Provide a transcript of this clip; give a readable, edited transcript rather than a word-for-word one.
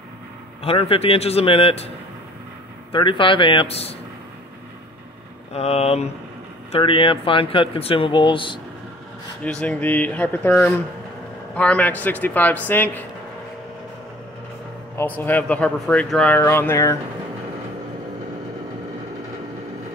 150 inches a minute, 35 amps, 30 amp fine cut consumables, using the Hypertherm PowerMax 65 sink. Also have the Harbor Freight dryer on there.